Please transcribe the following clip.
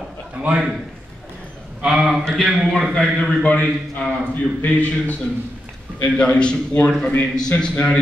I like it. Again, we want to thank everybody for your patience and your support. I mean, Cincinnati.